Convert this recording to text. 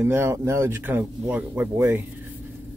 And now they just kind of wipe away.